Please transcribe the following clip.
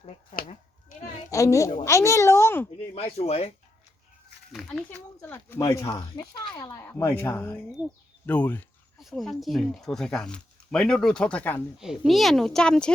เล็กใช่ไหม ไอ้นี่ลุง ไอ้นี่ไม้สวย อันนี้ใช่ม่วงจลัด ไม่ใช่ ไม่ใช่อะไรอ่ะ ไม่ใช่ ดูดิ สวยจริง นี่ทศกัณฐ์ไม่นึกดูทศกัณฐ์นี่ เนี่ยหนูจำชื่อ